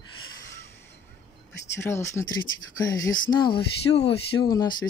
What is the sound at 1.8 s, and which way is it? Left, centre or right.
Speech, centre.